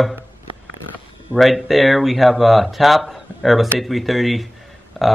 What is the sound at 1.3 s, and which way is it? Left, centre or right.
Speech, centre.